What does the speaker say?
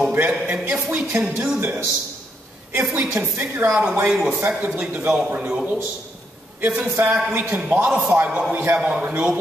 Bit. And if we can do this, if we can figure out a way to effectively develop renewables, if in fact we can modify what we have on renewables,